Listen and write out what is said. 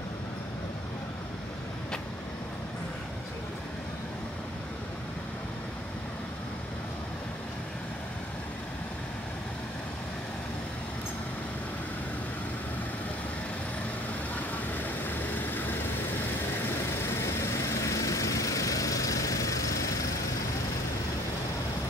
(no speech)